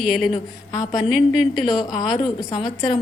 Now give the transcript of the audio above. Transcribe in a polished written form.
ఏలెను. ఆ 12ంటిలో 6 సంవత్సరములు.